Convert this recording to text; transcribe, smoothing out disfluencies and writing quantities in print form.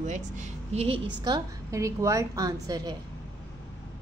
X। यही इसका required answer है।